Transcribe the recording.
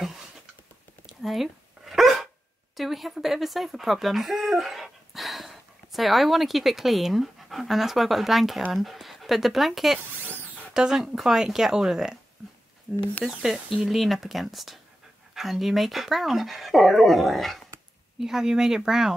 Hello? Do we have a bit of a sofa problem? So I want to keep it clean, and that's why I've got the blanket on, but the blanket doesn't quite get all of it. This bit you lean up against and you make it brown. You made it brown.